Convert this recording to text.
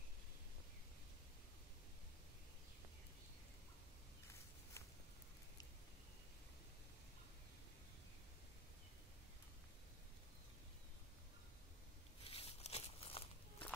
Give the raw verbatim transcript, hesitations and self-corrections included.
(no speech)